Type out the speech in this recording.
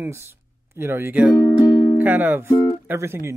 You know, you get kind of everything you